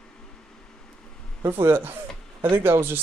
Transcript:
Hopefully that, I think that was just